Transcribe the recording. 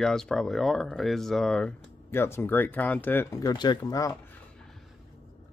Guys probably are. Is got some great content. Go check them out.